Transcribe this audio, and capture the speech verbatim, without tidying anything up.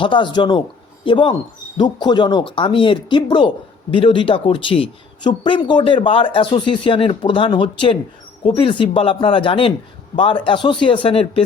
হতাশজনক এবং দুঃখজনক। আমি এর তীব্র বিরোধিতা করছি। সুপ্রিম কোর্টের বার অ্যাসোসিয়েশনের প্রধান হচ্ছেন কপিল সিব্বল। আপনারা জানেন, বার অ্যাসোসিয়েশনের।